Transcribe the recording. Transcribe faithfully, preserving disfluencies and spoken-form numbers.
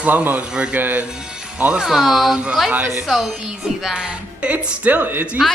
Slow-mos were good. All the slow-mos were Life was so easy then. It's still, it's easy.